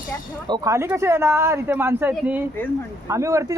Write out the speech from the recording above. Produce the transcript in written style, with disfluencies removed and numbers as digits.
हो, खाली कसे येणार? इथे माणसं आहेत नी. आम्ही वरती.